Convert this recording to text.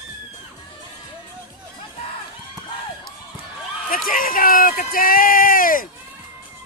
Kecil dong, kecil.